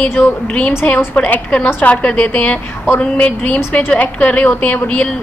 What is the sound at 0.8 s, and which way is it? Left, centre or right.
A woman's voice, left.